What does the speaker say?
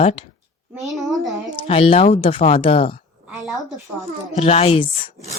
May know that I love the Father. I love the Father. Rise.